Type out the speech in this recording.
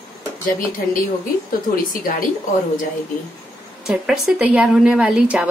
जब ये ठंडी होगी तो थोड़ी सी गाढ़ी और हो जाएगी। झटपट से तैयार होने वाली चावल।